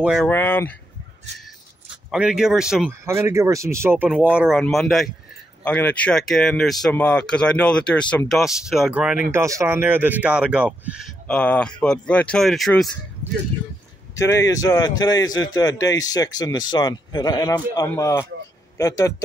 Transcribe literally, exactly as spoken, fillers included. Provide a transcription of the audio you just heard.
Way around. I'm gonna give her some. I'm gonna give her some soap and water on Monday. I'm gonna check in. There's some, uh, 'cause I know that there's some dust, uh, grinding dust on there that's gotta go. Uh, but, but I tell you the truth, today is, uh, today is at, uh, day six in the sun, and, I, and I'm, I'm, uh, that, that.